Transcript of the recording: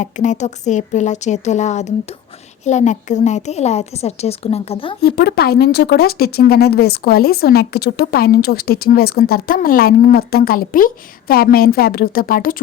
నెక్ని అయితే ఒక షేప్ ఇలా చేతితో ఇలా అదుముతూ ఇలా నెక్ని అయితే ఇలా అయితే సెట్ చేసుకున్నాం కదా. ఇప్పుడు పైనుంచి కూడా స్టిచ్చింగ్ అనేది వేసుకోవాలి. సో నెక్ చుట్టూ పైనుంచి ఒక స్టిచ్చింగ్ వేసుకున్న తర్వాత మన లైనింగ్ మొత్తం కలిపి మెయిన్ ఫ్యాబ్రిక్తో పాటు.